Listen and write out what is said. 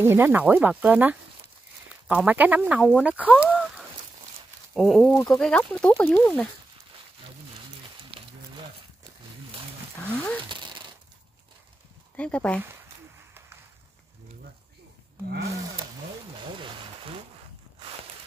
Vì nó nổi bật lên á. Còn mấy cái nấm nâu nó khó. Ui, có cái gốc nó tuốt ở dưới luôn nè. Đó. Thấy không các bạn?